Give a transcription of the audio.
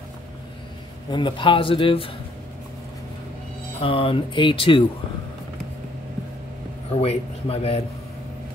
Then the positive on A2. Or wait, my bad.